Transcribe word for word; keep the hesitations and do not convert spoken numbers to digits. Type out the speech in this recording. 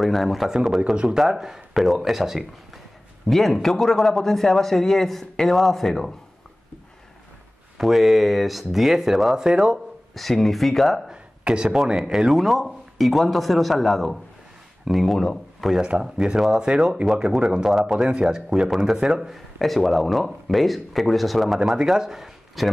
Hay una demostración que podéis consultar, pero es así. Bien, ¿qué ocurre con la potencia de base diez elevado a cero? Pues diez elevado a cero significa que se pone el uno y ¿cuántos ceros al lado? Ninguno. Pues ya está. diez elevado a cero, igual que ocurre con todas las potencias cuyo exponente es cero, es igual a uno. ¿Veis? Qué curiosas son las matemáticas. Sin